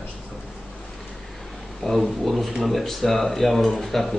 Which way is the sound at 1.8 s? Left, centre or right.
Centre.